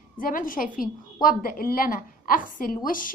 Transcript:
زي ما أنتم شايفين، وابدا اللي أنا اغسل وشي.